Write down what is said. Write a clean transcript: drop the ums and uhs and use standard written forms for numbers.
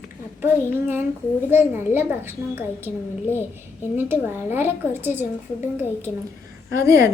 അപ്പോൾ ഇനി ഞാൻ കൂടുതൽ നല്ല ഭക്ഷണം കഴിക്കണമല്ലേ? എന്നിട്ട് വളരെ കുറച്ച് ജങ്ക് ഫുഡും കഴിക്കണം. അതെ.